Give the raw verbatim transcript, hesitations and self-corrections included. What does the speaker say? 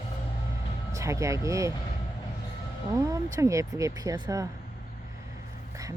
작약이 엄청 예쁘게 피어서.